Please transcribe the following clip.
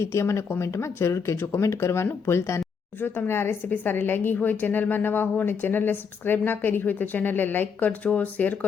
તે મને કોમેન્ટમાં જરૂર કહેજો. કોમેન્ટ કરવાનું ભૂલતા નહીં. જો તમને આ રેસીપી સારી લાગી હોય, ચેનલમાં નવા હો અને ચેનલને સબસ્ક્રાઈબ ના કરી હોય તો ચેનલને લાઇક કરજો, શેર કરજો.